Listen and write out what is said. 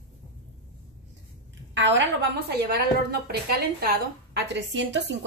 Ahora lo vamos a llevar al horno precalentado a 350